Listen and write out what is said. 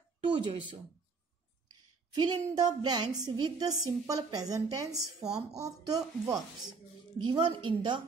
2 જોઈશું. Fill in the blanks with the simple present tense form of the verbs given in the